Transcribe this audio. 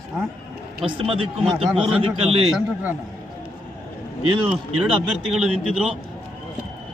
ಪಶ್ಚಿಮ ದಿಕ್ಕು ಮತ್ತು ಪೂರ್ವ ದಿಕ್ಕಲ್ಲಿ ಏನು ಎರಡು ಅಭ್ಯರ್ಥಿಗಳು ನಿಂತಿದ್ರು.